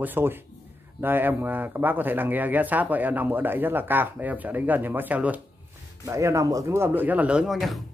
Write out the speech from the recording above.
Có sôi. Đây em các bác có thể là nghe ghé sát và em đang mở đẩy rất là cao. Đây em sẽ đến gần cho bác xem luôn. Đấy, em đang mở cái mức âm lượng rất là lớn các bác nhá.